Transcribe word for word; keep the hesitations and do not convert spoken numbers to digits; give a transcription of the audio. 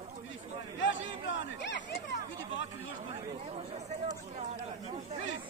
Bježi Imrane! Vidi Bakir još gore. Ne može se još vratiti.